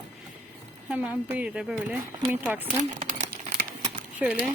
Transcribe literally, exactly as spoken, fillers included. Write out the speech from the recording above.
Hemen bir de böyle Mintax'ın şöyle.